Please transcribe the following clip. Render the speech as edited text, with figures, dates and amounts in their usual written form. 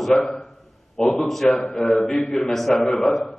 Uzak, oldukça büyük bir mesafe var.